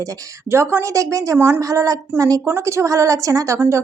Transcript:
যায়। যখনই দেখবেন যে মন ভালো মানে কোনো কিছু ভালো লাগছে না, তখন।